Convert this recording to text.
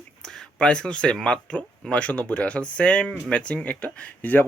Price কিন্তু same, মাত্র 990 টাকা। সাথে সেম ম্যাচিং একটা হিজাব।